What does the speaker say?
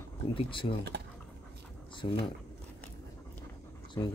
Cũng thích xương, xương lợn, xương.